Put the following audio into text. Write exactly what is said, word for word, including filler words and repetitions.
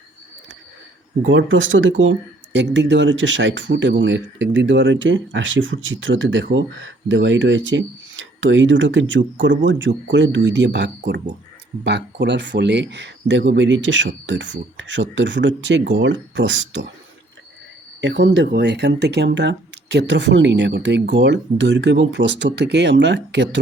গড় প্রস্থ দেখো একদিক দেওয়া রয়েছে ষাট ফুট এবং একদিক দেওয়া রয়েছে আশি ফুট, চিত্রতে দেখো দেওয়াই রয়েছে। তো এই দুটোকে যোগ করব, যোগ করে দুই দিয়ে ভাগ করব। ভাগ করার ফলে দেখো বেরিয়েছে সত্তর ফুট। সত্তর ফুট হচ্ছে গড় প্রস্থ। এখন দেখো এখান থেকে আমরা ক্ষেত্রফল নির্ণয় করতে, এই গড় দৈর্ঘ্য এবং প্রস্থ থেকে আমরা ক্ষেত্র।